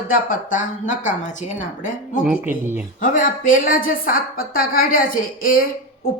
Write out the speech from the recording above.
બધા પત્તા નકામા છે, એને આપણે મૂકી દઈએ. હવે આ પહેલા જે 7 પત્તા કાઢ્યા છે એ.